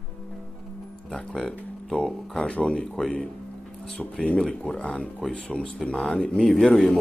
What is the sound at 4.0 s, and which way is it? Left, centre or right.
Speech, left.